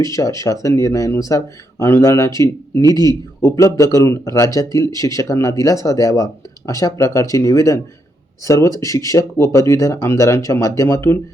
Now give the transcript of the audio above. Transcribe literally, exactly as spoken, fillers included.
च्या शासन निर्णयानुसार अनुदानाची निधी उपलब्ध करून राज्यातील शिक्षकांना दिलासा द्यावा, अशा प्रकारचे निवेदन सर्वच शिक्षक व पदवीधर आमदारांच्या माध्यमातून.